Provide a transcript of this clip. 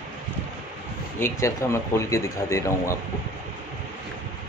एक चरखा मैं खोल के दिखा दे रहा हूँ आपको।